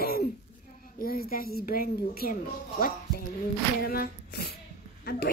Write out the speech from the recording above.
Because that is brand new camera. What brand new camera?